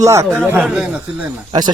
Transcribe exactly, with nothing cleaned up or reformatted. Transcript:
লাখ। আচ্ছা।